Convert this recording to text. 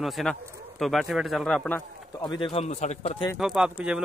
से ना, तो बैठे बैठे चल रहा है अपना। तो अभी देखो हम सड़क पर थे। होप आपको ये।